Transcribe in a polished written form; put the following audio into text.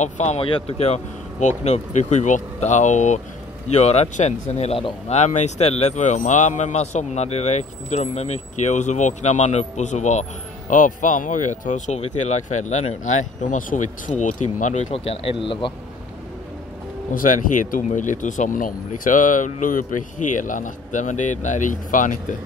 Ja, fan vad gött, då kan jag vakna upp vid 7-8 och göra tjänsten hela dagen. Nej, men istället vad gör man? Ja, men man somnar direkt, drömmer mycket och så vaknar man upp och så bara, ja fan vad gött, har jag sovit hela kvällen nu? Nej, då har man sovit 2 timmar, då är klockan 11. Och sen helt omöjligt att somna om liksom. Jag låg uppe hela natten, men det gick fan inte.